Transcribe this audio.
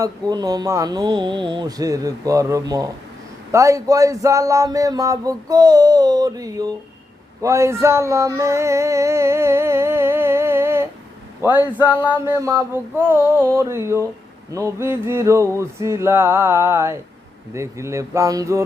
কোনো মানুষের কর্ম। তাই কয় সালামে মাফ করিও, কয় সালামে, কয় সালামে মাফ করিও নবীজির উসিলায়, দেখলে প্রাণ।